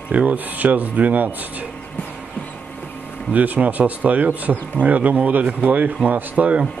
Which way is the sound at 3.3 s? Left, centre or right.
Right.